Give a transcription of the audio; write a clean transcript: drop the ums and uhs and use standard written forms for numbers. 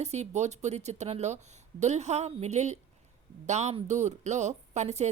భోజ్పురి చిత్రంలో దుల్హా మిలిల్ దామ్ దూర్లో పనిచేశారు.